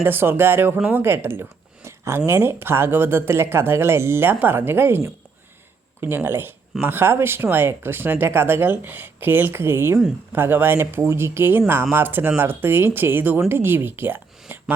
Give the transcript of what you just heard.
സ്വർഗാരോഹണവും കേട്ടല്ലോ. അങ്ങനെ ഭാഗവതത്തിലെ കഥകളെല്ലാം പറഞ്ഞു കഴിഞ്ഞു. കുഞ്ഞുങ്ങളെ, മഹാവിഷ്ണുവായ കൃഷ്ണന്റെ കഥകൾ കേൾക്കുകയും ഭഗവാനെ പൂജിക്കുകയും നാമാർച്ചന നടത്തുകയും ചെയ്തുകൊണ്ട് ജീവിക്കുക.